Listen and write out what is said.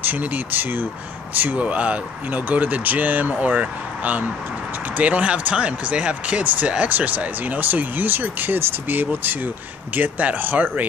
Opportunity to go to the gym, or they don't have time because they have kids to exercise, you know. So use your kids to be able to get that heart rate.